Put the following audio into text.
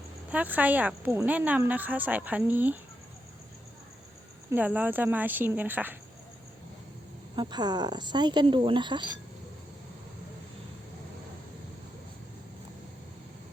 ถ้าใครอยากปลูกแนะนำนะคะ สายพันธุ์นี้ เดี๋ยวเราจะมาชิมกันค่ะ มาผ่าไส้กันดูนะคะ